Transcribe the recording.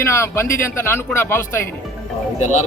ದಿನ ಬಂದಿದೆ ಅಂತ ನಾನು ಕೂಡ ಭಾವಿಸ್ತಾ ಇದ್ದೀನಿ. ಇದೆಲ್ಲ.